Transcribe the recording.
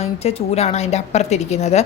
വാങ്ങിച്ച ചൂലാണ് അതിന്റെ അപ്പുറത്തിരിക്കുന്നത്.